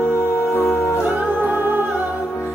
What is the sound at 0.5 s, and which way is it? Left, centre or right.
Music, left.